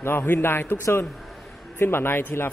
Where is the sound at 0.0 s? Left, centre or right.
Left.